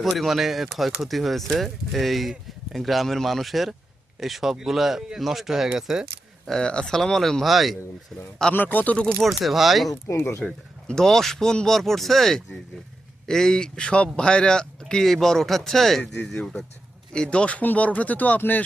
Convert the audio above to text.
পরিমাণে ক্ষয়ক্ষতি হয়েছে এই গ্রামের মানুষের, এই সবগুলা নষ্ট হয়ে গেছে। আসসালামু আলাইকুম ভাই, আপনার কতটুকু পড়ছে ভাই? 15 10 পন বর পড়ছে। জি জি। এই সব ভাইরা কি এই বর ওঠাচ্ছে? জি জি, উঠাচ্ছে। এই 10 পন বর উঠাতে তো আপনি